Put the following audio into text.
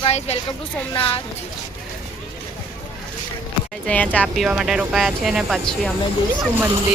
Guys, welcome to Somnath. અહીંયા ચા પીવા માટે રોકાયા છે અને પછી અમે જઈશું મંદિર.